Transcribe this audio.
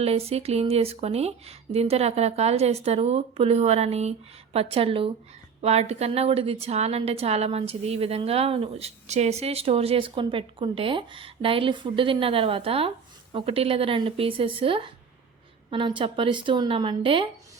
వేసి క్లీన్ చేసుకొని దీంతో రకరకాలు చేస్తారు. పులిహోరని, పచ్చళ్ళు, వాటికన్నా కూడా ఇది చాలా అంటే చాలా మంచిది. ఈ విధంగా చేసి స్టోర్ చేసుకొని పెట్టుకుంటే డైలీ ఫుడ్ తిన్న తర్వాత 1 లేదా 2 పీసెస్ మనం చప్పరిస్తూ ఉన్నామంటే.